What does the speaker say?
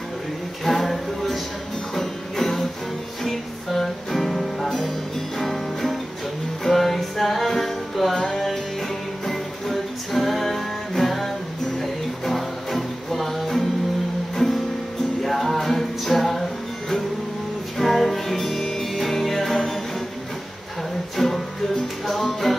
หรือแค่ตัวฉันคนเดียวที่คิดฝันไป จนไกลแสนไกล ว่าเธอนั้นให้ความหวัง อยากจะรู้แค่เพียง ถ้าจบกับเขาแล้ว